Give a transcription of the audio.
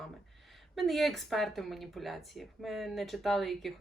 Ми не є експерти в маніпуляціях, ми не читали якихось.